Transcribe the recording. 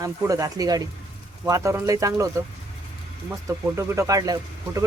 आम्ही पुढं घातली गाडी. वातावरण लई चांगलं होतं, मस्त फोटो बिटो काढल्या, फोटो.